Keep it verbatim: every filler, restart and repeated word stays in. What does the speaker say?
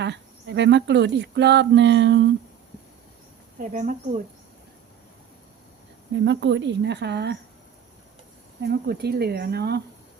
ใส่ใบมะกรูดอีกรอบหนึ่ง ใส่ใบมะกรูด ใบมะกรูดอีกนะคะ ใบมะกรูดที่เหลือเนาะ